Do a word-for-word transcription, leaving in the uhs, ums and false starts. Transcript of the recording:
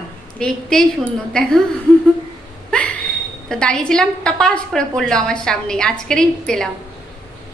দেখতেই সুন্দর, দেখো। তো দাঁড়িয়েছিলাম, টপাস করে পড়লো আমার সামনে, আজকেরই পেলাম।